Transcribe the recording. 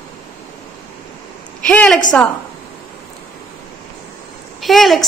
Hey Alexa. Hey Alexa.